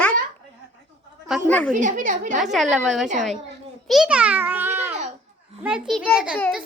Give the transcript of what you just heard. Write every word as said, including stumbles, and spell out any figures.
পাকনা বুড়ি। মাশাআল্লাহ বলবা সবাই। পিতা।